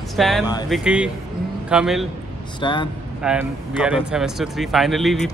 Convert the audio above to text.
Stan, Vicky, Kamil, Stan, and we are in semester 3. Finally, we